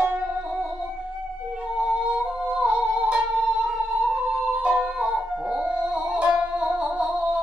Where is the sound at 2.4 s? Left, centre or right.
Centre.